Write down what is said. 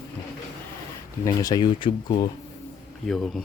Tingnan nyo sa YouTube ko yung